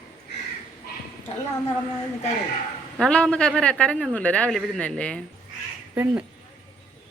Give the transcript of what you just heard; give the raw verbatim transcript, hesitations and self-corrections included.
വെള്ളം ഒന്ന് കര കരഞ്ഞൊന്നുമില്ല, രാവിലെ വിഴുന്നല്ലേ പെണ്ണ്.